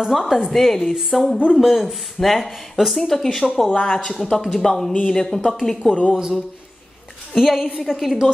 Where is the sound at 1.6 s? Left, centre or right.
Centre.